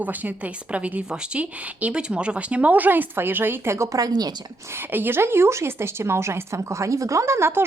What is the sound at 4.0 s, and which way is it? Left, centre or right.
Speech, right.